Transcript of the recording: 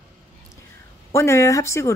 오늘 합식으로.